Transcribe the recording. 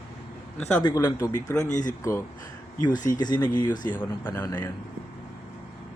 Nasabi ko lang tubig, pero ang isip ko, UC, kasi nag-UC ako nung panahon na yun.